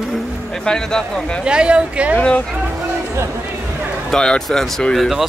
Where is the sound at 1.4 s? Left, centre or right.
Centre.